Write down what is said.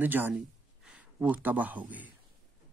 न जानी, वो तबाह हो गए।